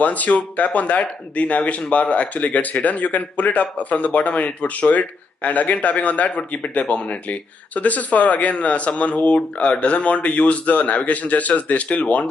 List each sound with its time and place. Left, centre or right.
0.0 s speech: left